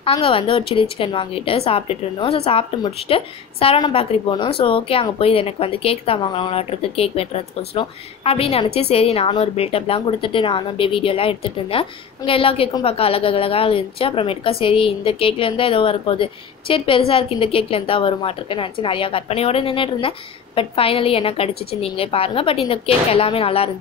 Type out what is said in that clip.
அங்கே வந்து ஒரு சில்லி சிக்கன் வாங்கிட்டு சாப்பிட்டுட்டு இருந்தோம். ஸோ சாப்பிட்டு முடிச்சுட்டு சரவண பேக்கரி போனோம். ஸோ ஓகே, அங்கே போய் எனக்கு வந்து கேக் தான் வாங்கலாம்லாட்டிருக்கு, கேக் வெட்டுறதுக்கோசரம் அப்படின்னு நினச்சி சரி நானும் ஒரு பில்டப்லாம் கொடுத்துட்டு நானும் அப்படியே வீடியோலாம் எடுத்துகிட்டு இருந்தேன். அங்கே எல்லா கேக்கும் பார்க்க அழகழகாக இருந்துச்சு. அப்புறமேட்டுக்கா சரி இந்த கேக்லேருந்து ஏதோ வரப்போகுது, சரி பெருசாக இருக்குது இந்த கேக்லேருந்து தான் வருமாட்டிருக்குன்னு நினச்சி நிறையா கற்பனையோடு நின்றுட்டு இருந்தேன். பட் ஃபைனலி என்ன கிடச்சிச்சு நீங்களே பாருங்கள். பட் இந்த கேக் எல்லாமே நல்லா இருந்துச்சு.